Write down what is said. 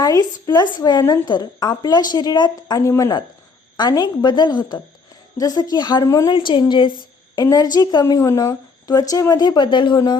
40+ वयानंतर आपल्या शरीरात आणि मनात अनेक बदल होतात, जसं की hormonal changes, energy कमी होणं, त्वचेमध्ये बदल होणं.